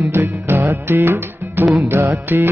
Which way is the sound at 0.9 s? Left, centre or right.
Right.